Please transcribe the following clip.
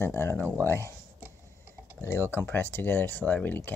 I don't know why, but they all compressed together, so I really can't.